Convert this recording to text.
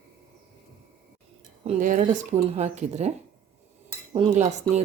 ಒಂದು 2 ಸ್ಪೂನ್ ಹಾಕಿದರೆ ಒಂದು ಗ್ಲಾಸ್ ನೀರು.